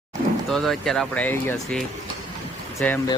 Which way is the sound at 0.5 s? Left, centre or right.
Centre.